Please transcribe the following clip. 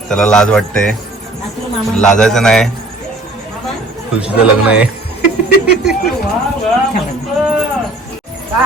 त्याला लाज वाटते, पण लाजायचं नाही, तुळशीचं लग्न आहे.